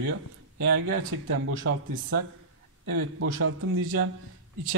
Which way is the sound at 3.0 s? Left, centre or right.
Right.